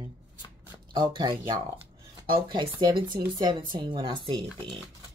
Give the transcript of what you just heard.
Okay, y'all. Okay, 1717 when I said that.